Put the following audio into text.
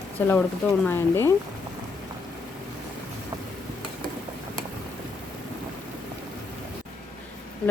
చాలా ఉడుకుతూ ఉన్నాయండి.